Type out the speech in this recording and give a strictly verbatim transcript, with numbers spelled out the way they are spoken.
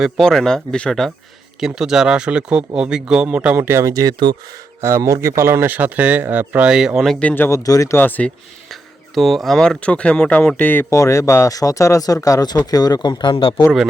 পড়ে না বিষয়টা, কিন্তু যারা আসলে খুব অভিজ্ঞ, মোটামুটি আমি যেহেতু মুরগি পালনের সাথে প্রায় অনেক দিন যাবৎ জড়িত আছি, তো আমার চোখে মোটামুটি পড়ে বা সচরাচর কারো চোখে ওইরকম ঠান্ডা পড়বে না।